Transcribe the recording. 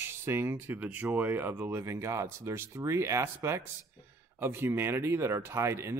Sing to the joy of the living God. So there's three aspects of humanity that are tied into